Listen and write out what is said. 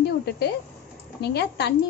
கிண்டி விட்டுட்டு நீங்கள் தண்ணி